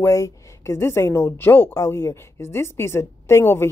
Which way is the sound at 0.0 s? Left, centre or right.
Left.